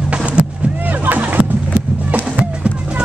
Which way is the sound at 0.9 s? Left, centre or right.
Right.